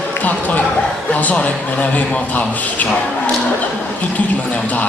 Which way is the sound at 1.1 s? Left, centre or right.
Left.